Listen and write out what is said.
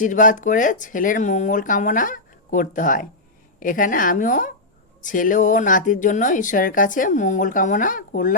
আশীর্বাদ করে ছেলের মঙ্গল কামনা করতে হয়। এখানে আমিও ছেলে ও নাতির জন্য ঈশ্বরের কাছে মঙ্গল কামনা করলাম।